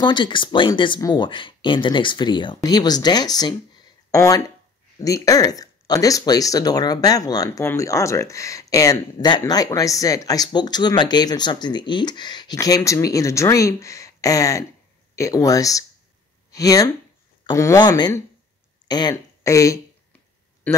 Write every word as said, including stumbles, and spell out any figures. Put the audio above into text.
Going to explain this more in the next video. He was dancing on the earth, on this place, the daughter of Babylon, formerly Osiris. And that night when I said, I spoke to him, I gave him something to eat. He came to me in a dream, and it was him, a woman, and a